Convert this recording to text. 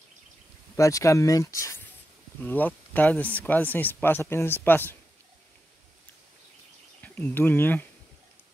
Praticamente lotadas, quase sem espaço, apenas espaço do ninho.